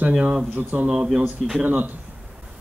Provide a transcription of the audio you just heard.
Wrzucono wiązki granatów.